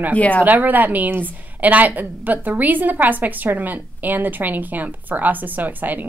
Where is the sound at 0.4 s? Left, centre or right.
Right.